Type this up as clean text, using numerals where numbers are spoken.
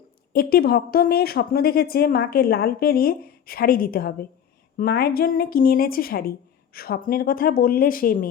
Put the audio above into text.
একটি ভক্ত মেয়ে স্বপ্ন দেখেছে মাকে লাল পেরিয়ে শাড়ি দিতে হবে। মায়ের জন্যে কিনে এনেছে শাড়ি। স্বপ্নের কথা বললে সে মেয়ে।